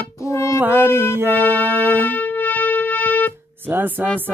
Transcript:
उमरिया। सा सा।